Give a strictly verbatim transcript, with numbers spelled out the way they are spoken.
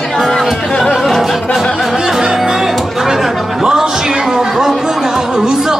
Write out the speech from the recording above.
もしも僕が嘘。